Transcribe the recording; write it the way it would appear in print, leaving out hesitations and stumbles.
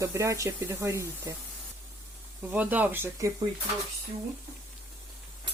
Добряче підгоріти. Вода вже кипить вовсю.